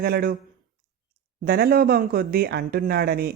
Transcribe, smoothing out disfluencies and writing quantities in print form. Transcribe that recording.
ధనలోభం కొద్దీ అంటున్నాడని.